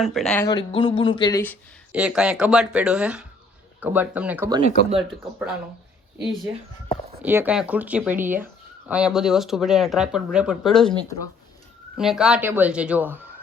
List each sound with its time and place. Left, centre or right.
0.0 s speech: centre
0.4 s speech: centre
1.9 s speech: centre
4.9 s speech: centre
11.9 s speech: centre